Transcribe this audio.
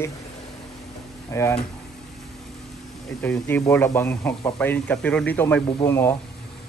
Ayan. Ito yung table habang magpapainit ka. Pero dito may bubong oh.